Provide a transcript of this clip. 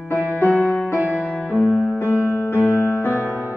(no speech)